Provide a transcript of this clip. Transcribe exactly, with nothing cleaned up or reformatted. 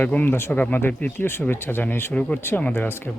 আলাইকুম দর্শক, আপনাদের প্রীতি ও শুভেচ্ছা জানিয়ে শুরু করছি আমাদের আজকের।